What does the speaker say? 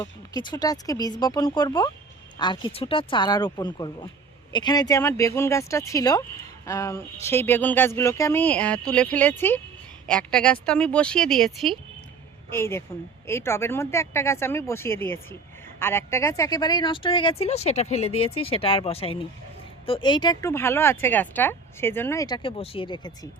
কিছুটা আজকে বীজ বপন করব আর কিছুটা চারা রোপণ করব। এখানে যে আমার বেগুন গাছটা ছিল সেই বেগুন গাছগুলোকে আমি তুলে ফেলেছি। একটা গাছ তো আমি বসিয়ে দিয়েছি, এই দেখুন এই টবের মধ্যে একটা গাছ আমি বসিয়ে দিয়েছি, আর একটা গাছ একেবারেই নষ্ট হয়ে গেছিলো, সেটা ফেলে দিয়েছি, সেটা আর বসাইনি। তো এইটা একটু ভালো আছে গাছটা, সেজন্য এটাকে বসিয়ে রেখেছি।